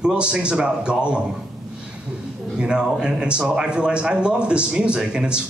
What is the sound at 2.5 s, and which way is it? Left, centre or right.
Speech, centre.